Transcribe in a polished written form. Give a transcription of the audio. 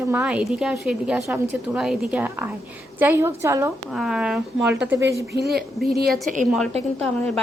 মা এদিকে আসো, এদিকে আসো, আমি বলছি তোরা এদিকে আয়। যাই হোক চলো। আর মলটাতে বেশ ভিড়ই আছে। এই মলটা কিন্তু আমাদের।